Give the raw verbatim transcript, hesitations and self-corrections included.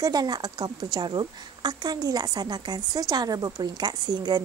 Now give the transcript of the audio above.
ke dalam akaun pencarum akan dilaksanakan secara berperingkat sehingga.